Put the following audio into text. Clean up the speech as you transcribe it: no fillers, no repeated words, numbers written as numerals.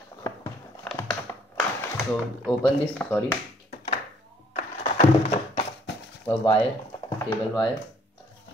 So open this, sorry, a wire, cable wire.